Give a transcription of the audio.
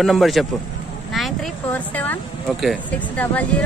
Phone number చెప్పు. 9347 okay. 600.